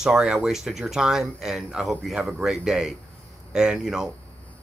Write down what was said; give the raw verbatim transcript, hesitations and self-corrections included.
Sorry I wasted your time, and I hope you have a great day. And, you know,